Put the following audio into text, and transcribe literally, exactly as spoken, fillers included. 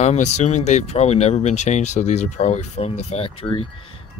I'm assuming they've probably never been changed, so these are probably from the factory.